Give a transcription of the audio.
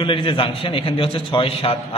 যে জাংশন, এখান দিয়ে হচ্ছে 6, 7,